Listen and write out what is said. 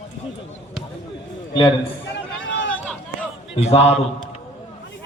Clearance. Rizarul.